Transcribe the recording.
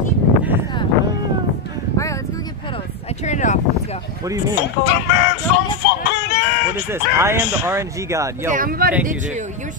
All right, let's go get pedals. I turned it off. Let's go. What do you mean? What is this? I am the RNG god. Yo, okay, I'm about to ditch you. You're